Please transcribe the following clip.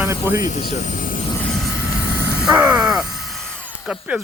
Мене погрітися. А! Капець.